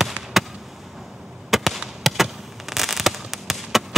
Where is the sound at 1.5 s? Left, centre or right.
Centre.